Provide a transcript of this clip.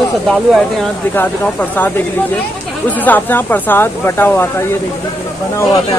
श्रद्धालु आए थे यहाँ, दिखा देता हूँ प्रसाद देख लीजिए, उस हिसाब से यहाँ प्रसाद बटा हुआ था, ये देख लीजिए बना हुआ था।